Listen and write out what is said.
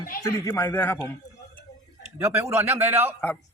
ซีรีส์ที่ใหม่เลยครับผม เดี๋ยวไปอุดรย่ำได้แล้ว ครับ